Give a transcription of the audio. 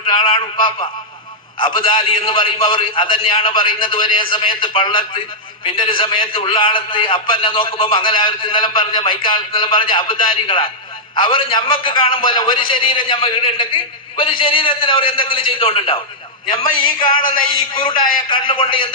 ആളാണ് ഉപ്പാപ്പ. അബ്ദാലി എന്ന് പറയുമ്പോൾ അവർ അതന്നെയാണ് പറയുന്നത്. ഒരേ സമയത്ത് പള്ളത്ത്, പിന്നെ ഒരു സമയത്ത് ഉള്ളാളത്ത്, അപ്പന്നെ നോക്കുമ്പോ മംഗലാപുരത്ത് ഇന്നലെ പറഞ്ഞ മൈക്കാലത്ത് പറഞ്ഞ അബ്ദാലികളാണ്. അവർ ഞമ്മക്ക് കാണുമ്പോൾ ഒരു ശരീരം ഞമ്മ വീടുണ്ടെങ്കിൽ ഒരു ശരീരത്തിൽ അവർ എന്തെങ്കിലും ചെയ്തുകൊണ്ടുണ്ടാവും. ഞമ്മ ഈ കാണുന്ന ഈ കുരുടായ കണ്ണുകൊണ്ട്.